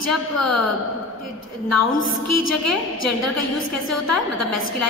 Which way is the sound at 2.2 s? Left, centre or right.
Left.